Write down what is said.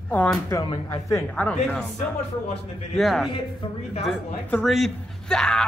On filming, I think. I don't know. Thank you so much for watching the video. Yeah. Can we hit 3,000 likes? 3,000!